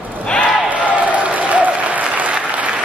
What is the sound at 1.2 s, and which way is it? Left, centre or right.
Applause, right.